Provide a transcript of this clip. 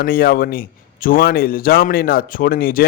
જાનૈયાઓની જુવાની લજામણીના છોડની જેમ.